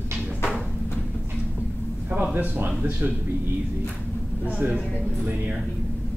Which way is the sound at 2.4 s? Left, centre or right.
Right.